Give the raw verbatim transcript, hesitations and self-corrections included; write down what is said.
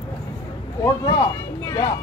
Or Gras. Yeah.